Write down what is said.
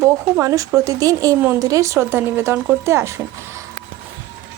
বহু মানুষ প্রতিদিন এই মন্দিরে শ্রদ্ধা নিবেদন করতে আসেন।